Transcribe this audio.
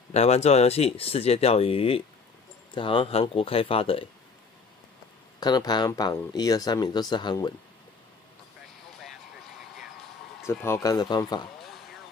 来玩这款游戏《世界钓鱼》，这好像韩国开发的欸。看到排行榜，1、2、3名都是韩文。这抛竿的方法。